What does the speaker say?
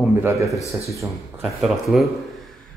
11 radiator hissəsi üçün xəttlər atılıb.